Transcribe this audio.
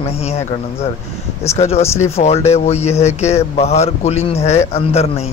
नहीं है कंडेंसर। इसका जो असली फॉल्ट है वो ये है कि बाहर कूलिंग है, अंदर नहीं।